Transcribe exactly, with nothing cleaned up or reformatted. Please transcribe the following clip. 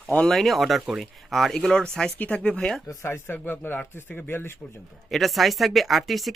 অনলাইনে অর্ডার করে। আর এগুলোর সাইজ কি থাকবে ভাইয়া? এটা সাইজ থাকবে আপনার আটত্রিশ থেকে বিয়াল্লিশ পর্যন্ত। এটা সাইজ থাকবে আটত্রিশ থেকে।